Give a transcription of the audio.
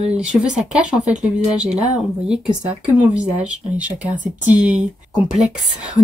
Les cheveux, ça cache en fait le visage et là, on voyait que ça, que mon visage. Et chacun a ses petits complexes au